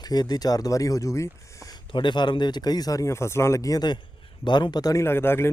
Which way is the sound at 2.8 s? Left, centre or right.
Left.